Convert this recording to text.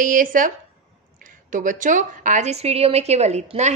ये सब। तो बच्चों, आज इस वीडियो में केवल इतना।